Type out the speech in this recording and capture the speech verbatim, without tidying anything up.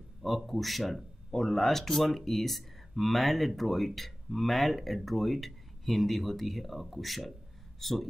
अकुशल। और last one is maladroit, maladroit Hindi होती है अकुशल। सो,